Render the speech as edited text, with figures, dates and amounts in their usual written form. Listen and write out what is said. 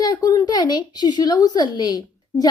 करून त्याने शिशूला उचलले.